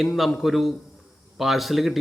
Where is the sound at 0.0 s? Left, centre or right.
Centre.